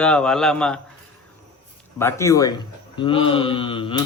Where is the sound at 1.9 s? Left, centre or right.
Centre.